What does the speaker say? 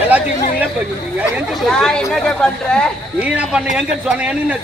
எல்லாத்தையும் நீங்களே பண்ணிட்டீங்க. எங்க நான் என்னங்க பண்றேன்? நீ என்ன பண்ண? எங்க சொன்ன? எனக்கு.